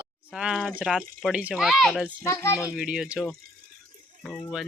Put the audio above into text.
સાંજ રાત પડી જવા કરે છે. વિડીયો જો બહુ જ.